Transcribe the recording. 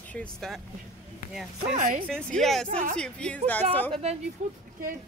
Choose that. Yeah. Since you've used that, so and then you put.